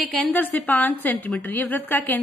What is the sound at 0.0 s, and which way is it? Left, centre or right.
Speech, centre.